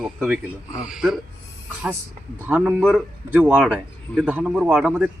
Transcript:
वक्तव्य केलं, तर खास 10 नंबर जे वार्ड आहे, ते 10 नंबर वार्डामध्ये.